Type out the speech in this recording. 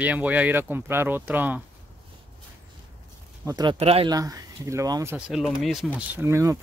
Bien, voy a ir a comprar otra traila y le vamos a hacer lo mismo, el mismo.